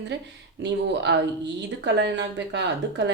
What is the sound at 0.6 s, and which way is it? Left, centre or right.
A woman's voice, right.